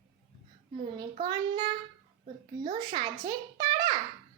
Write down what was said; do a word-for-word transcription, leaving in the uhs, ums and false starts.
মনে কর না উঠল সাঝের তারা।